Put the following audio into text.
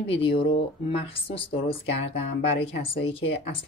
ویدیو رو مخصوص درست کردم برای کسایی که اصلا.